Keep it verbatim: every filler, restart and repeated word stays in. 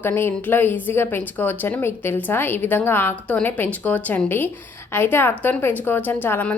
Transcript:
కానీ ఇంట్లో ఈజీగా పెంచుకోవచ్చని మీకు తెలుసా? ఈ విధంగా ఆకుతోనే పెంచుకోవచ్చండి. అయితే ఆకుతోనే పెంచుకోవచ్చని చాలామంది.